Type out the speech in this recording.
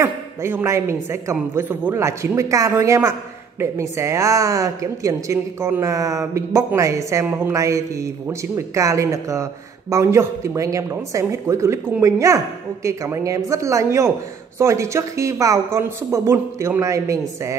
Đấy, hôm nay mình sẽ cầm với số vốn là 90k thôi anh em ạ. Để mình sẽ kiếm tiền trên cái con big box này xem hôm nay thì vốn 90k lên được bao nhiêu, thì mời anh em đón xem hết cuối clip cùng mình nhá. Ok, cảm ơn anh em rất là nhiều. Rồi thì trước khi vào con Super Bull thì hôm nay mình sẽ